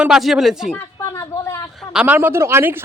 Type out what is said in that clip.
বাঁচিয়ে ফেলেছি। আমার মতন অনেক।